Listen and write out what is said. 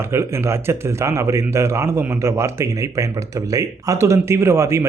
என்ற அச்சத்தில் தான் அவர் இந்த இராணுவம் என்ற வார்த்தையினை பயன்படுத்தவில்லை. அத்துடன் தீவிரவாதி.